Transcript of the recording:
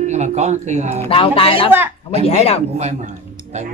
Nhưng mà có khi mà đau tay lắm, không có dễ đâu. Cũng may mà.